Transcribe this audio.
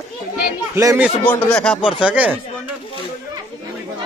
Flemish bond देखा पर्छ के।